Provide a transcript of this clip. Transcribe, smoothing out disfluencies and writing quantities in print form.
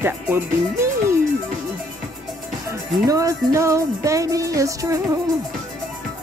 That would be me. North Node, baby, it's true.